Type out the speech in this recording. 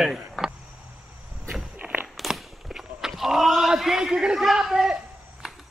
Oh, Jake, you're gonna drop it!